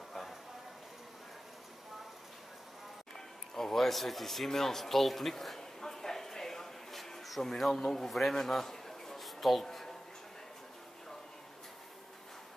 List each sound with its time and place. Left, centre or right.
3.5 s speech: centre
5.8 s a sound: centre
7.8 s a man's voice: centre